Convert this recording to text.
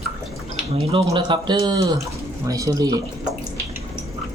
หอยลงแล้วครับเด้อหอยเชอรี่